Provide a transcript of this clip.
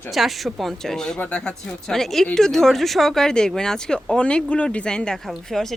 450। তো এবার দেখাচ্ছি হচ্ছে মানে একটু ধৈর্য সহকারে দেখবেন, আজকে অনেকগুলো ডিজাইন দেখাবো। ভিউয়ার্স।